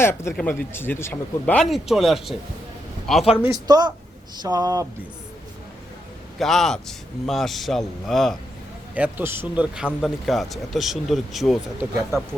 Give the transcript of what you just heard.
আপনাদেরকে আমরা দিচ্ছি, যেহেতু সামনে কোরবানি চলে আসছে, অফার মিস তো সব মিস। কাজ মাশাআল্লাহ, এত সুন্দর খানদানি কাজ, এত সুন্দর জোস, এত গেটআপ।